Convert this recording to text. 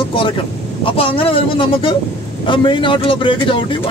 കുറയ്ക്കണം. അപ്പോൾ അങ്ങനെ വരുമ്പോൾ നമുക്ക് മെയിൻ ആയിട്ടുള്ള ബ്രേക്ക് ചവിട്ടി.